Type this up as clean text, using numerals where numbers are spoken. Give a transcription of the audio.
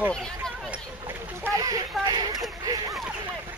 Słuchajcie, panie.